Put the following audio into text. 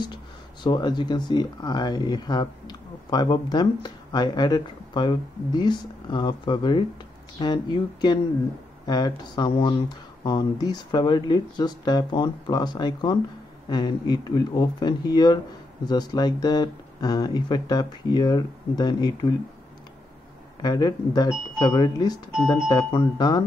So as you can see, I have 5 of them. I added 5 of these favorite, and you can add someone on this favorite list. Just tap on plus icon and it will open here just like that. If I tap here, then it will add it that favorite list, and then tap on done.